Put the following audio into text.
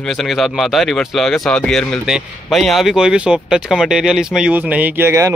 के साथ में आता है, रिवर्स लगा के 7 गियर मिलते हैं। भाई यहाँ भी कोई भी सॉफ्ट टच का मटेरियल इसमें यूज़ नहीं किया गया है।